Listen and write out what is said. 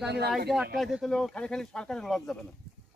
আমি আইডিয়া আটকাই দিতে খালি খালি সরকারের লস যাবে না।